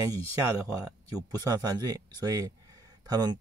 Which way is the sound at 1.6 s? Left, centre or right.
Centre.